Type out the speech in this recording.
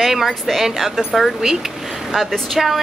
Today marks the end of the third week of this challenge.